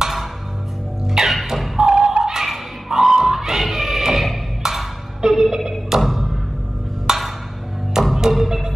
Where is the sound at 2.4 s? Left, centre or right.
Centre.